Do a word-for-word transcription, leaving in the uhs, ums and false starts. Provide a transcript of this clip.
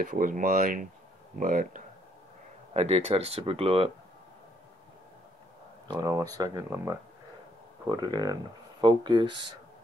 If it was mine, but I did try to super glue it. Hold on one second, let me put it in focus.